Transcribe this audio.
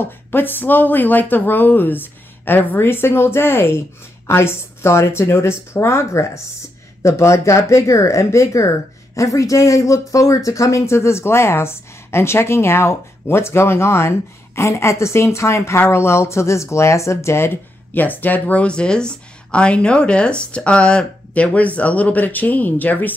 But slowly, like the rose, every single day, I started to notice progress. The bud got bigger and bigger. Every day I looked forward to coming to this glass and checking out what's going on. And at the same time, parallel to this glass of dead, yes, dead roses, I noticed there was a little bit of change every